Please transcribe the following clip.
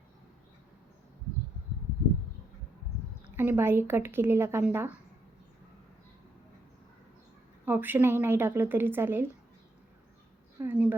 आणि बारीक कट केलेला कांदा. ऑप्शन आहे, नाही टाकलं तरी चालेल. आणि.